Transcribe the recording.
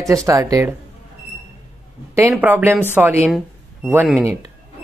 Started. 10 problems solve in 1 minute.